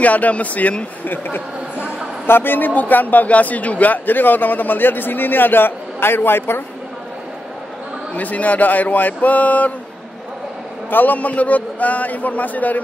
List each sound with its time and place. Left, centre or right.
0.0 s a man's voice: left
1.0 s a man's voice: left
8.1 s a man's voice: left
10.9 s a man's voice: left